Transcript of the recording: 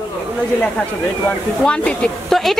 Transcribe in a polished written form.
এগুলো যে লেখা আছে রেট 150। 150। তো এটা।